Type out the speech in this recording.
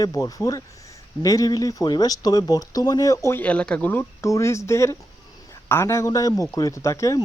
ভরপুর নিরিবিলি পরিবেশ। তবে বর্তমানে ওই এলাকাগুলো ট্যুরিস্টদের আনাগোনায় মুখরিত থাকে।